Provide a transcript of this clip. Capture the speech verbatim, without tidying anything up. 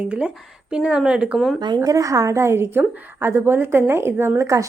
പിന്നെ നമ്മൾ എടുക്കുമ്പം ഭയങ്കര ഹാർഡായിരിക്കും. അതുപോലെ തന്നെ ഇത് നമ്മൾ.